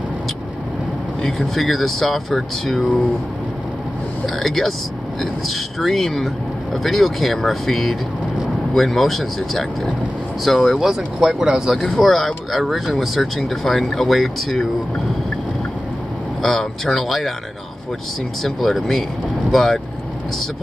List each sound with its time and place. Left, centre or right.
1.2 s speech: centre
4.4 s speech: centre
11.8 s speech: centre
16.4 s speech: centre
18.4 s speech: centre